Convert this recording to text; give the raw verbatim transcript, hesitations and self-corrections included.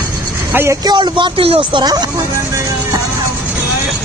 అవి ఎక్కేవాళ్ళు పార్టీలు చూస్తారా?